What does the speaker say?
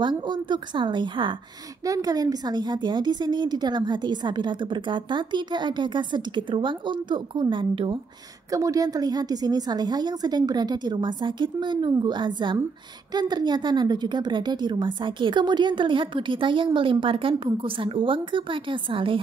Untuk Saleha. Dan kalian bisa lihat ya, di sini di dalam hati Isabella tuh berkata, tidak adakah sedikit ruang untuk Nando? Kemudian terlihat di sini Saleha yang sedang berada di rumah sakit menunggu Azam, dan ternyata Nando juga berada di rumah sakit. Kemudian terlihat Budita yang melemparkan bungkusan uang kepada Saleha.